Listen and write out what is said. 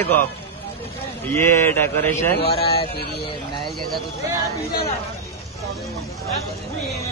देखो आप, ये डेकोरेशन है, फिर ये महल जैसा कुछ बना है।